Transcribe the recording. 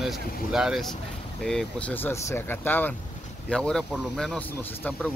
Cupulares, pues esas se acataban. Y ahora por lo menos nos están preguntando.